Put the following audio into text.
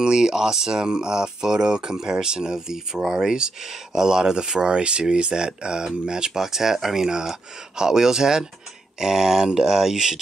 Awesome photo comparison of the Ferraris. A lot of the Ferrari series that Matchbox had, I mean Hot Wheels had, and you should.